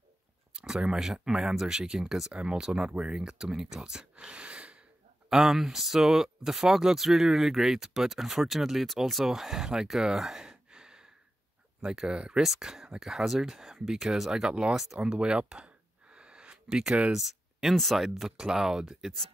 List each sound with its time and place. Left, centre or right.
0.6 s speech: centre
2.3 s speech: right
4.3 s gasp: right
5.3 s speech: centre
10.4 s sigh: centre
11.8 s speech: centre
14.5 s speech: right
15.1 s a sound: right
16.6 s speech: centre